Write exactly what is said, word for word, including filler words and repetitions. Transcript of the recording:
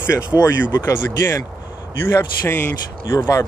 Fit for you, because again, you have changed your vibration.